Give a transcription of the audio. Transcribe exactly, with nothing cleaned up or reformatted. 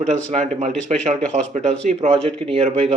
Hospitals లాంటి multi speciality hospitals ఈ ప్రాజెక్ట్కి నియర్ బైగా.